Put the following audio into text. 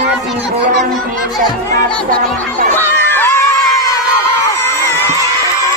Dibuang di tempat sampah.